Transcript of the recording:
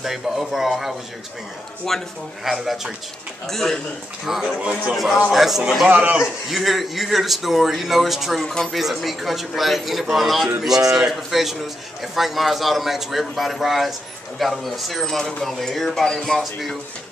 But overall, how was your experience? Wonderful. How did I treat you? Good. That's what I'm talking about. From the bottom. You hear the story. You know it's true. Come visit me, Country Black, any of our non-commissioned sales professionals at Frank Myers Automax, where everybody rides. We got a little ceremony. We're gonna let everybody in Mocksville.